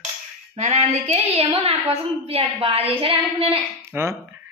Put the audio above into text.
నేను అందుకే ఏమో నా కోసం బాగా చేశాడు అనుకున్నానే. ఆ?